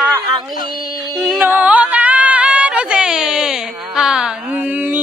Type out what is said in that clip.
आंनि नङा रजे आंनि।